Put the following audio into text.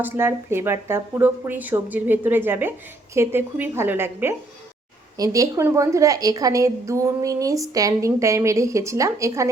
মশলার ফ্লেভারটা পুরোপুরি সবজির ভেতরে যাবে, খেতে খুবই ভালো লাগবে। দেখুন বন্ধুরা, এখানে 2 মিনিট স্ট্যান্ডিং টাইমে রেখেছিলাম। এখানে।